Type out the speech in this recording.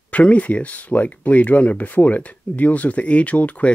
Prometheus, like Blade Runner before it, deals with the age-old question.